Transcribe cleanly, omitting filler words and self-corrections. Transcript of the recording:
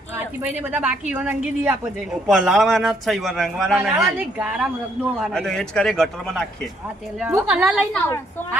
હાથીભાઈ ને બધા બાકી હોય, રંગી દી આપો જઈને. ઉપર લાળવાના જ છે, ઈવન રંગવાના નહીં. પલાળવા નહીં, ગારામાં રગદોળવાના. હા, તો એ જ કરે, ગટરમાં નાખીએ. હા, તે લે. હું કલર લઈને આવું.